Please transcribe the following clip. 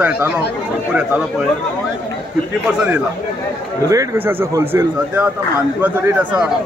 येतालो, भरपूर येतालो पळय, 50% येयला. रेट कशें आसा होलसेल? सद्या आतां मानकुराचो रेट आसा.